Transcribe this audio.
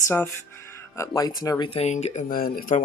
Stuff, lights and everything. And then if I